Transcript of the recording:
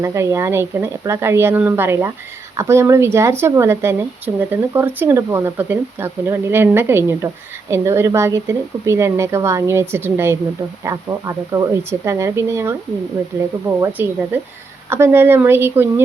കഴിയാനായിക്കണ്. എപ്പോഴാണ് കഴിയാന്നൊന്നും പറയില്ല. അപ്പോൾ നമ്മൾ വിചാരിച്ച പോലെ തന്നെ ചുങ്കത്തുനിന്ന് കുറച്ചിങ്ങോട്ട് പോന്നപ്പോഴത്തേനും കാക്കുവിന്റെ വണ്ടിയിൽ എണ്ണ കഴിഞ്ഞു കേട്ടോ. എന്തോ ഒരു ഭാഗ്യത്തിന് കുപ്പിയിൽ എണ്ണയൊക്കെ വാങ്ങി വെച്ചിട്ടുണ്ടായിരുന്നു കേട്ടോ. അപ്പോൾ അതൊക്കെ ഒഴിച്ചിട്ട് അങ്ങനെ പിന്നെ ഞങ്ങൾ വീട്ടിലേക്ക് പോവുക ചെയ്തത്. അപ്പോൾ എന്തായാലും നമ്മൾ ഈ കുഞ്ഞു